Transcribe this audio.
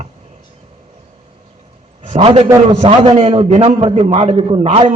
ಸಾಧಕರು ಸಾಧನೆಯನ್ನು ದಿನಂಪ್ರತಿ ಮಾಡಬೇಕು. ನಾಳೆ.